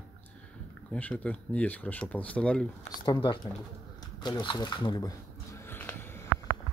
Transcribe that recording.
Конечно, это не есть хорошо. Поставили стандартные бы колеса воткнули бы.